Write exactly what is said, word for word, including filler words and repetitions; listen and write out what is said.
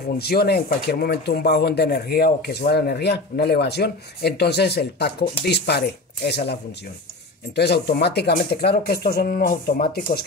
Funcione en cualquier momento un bajón de energía o que suba la energía, una elevación, entonces el taco dispare. Esa es la función. Entonces automáticamente, claro que estos son unos automáticos.